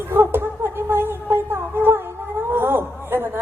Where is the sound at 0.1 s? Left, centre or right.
Right.